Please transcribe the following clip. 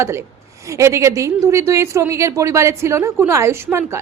হাসপাতালে। এদিকে দিন দরিদ্র এই শ্রমিকের পরিবারে ছিল না কোনো আয়ুষ্মান কার্ড।